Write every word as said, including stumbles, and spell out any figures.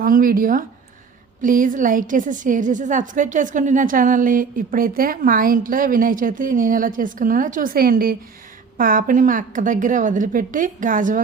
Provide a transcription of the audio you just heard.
Long video. Please like చేసి, share చేసి, subscribe చేసుకోండి నా ఛానల్ని. ఇప్పుడైతే మా ఇంట్లో వినాయక చవితి నేను ఎలా చేసుకున్నానో చూసేయండి. పాపని మా అక్క దగ్గర వదిలిపెట్టి గాజువాక.